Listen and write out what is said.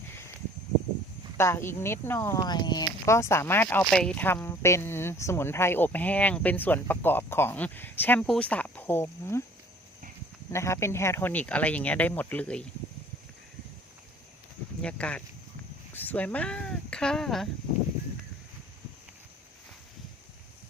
ตากอีกนิดหน่อย ก็สามารถเอาไปทำเป็นสมุนไพรอบแห้ง เป็นส่วนประกอบของแชมพูสระผม นะคะ เป็น hair tonic อะไรอย่างเงี้ยได้หมดเลย บรรยากาศ สวยมากค่ะ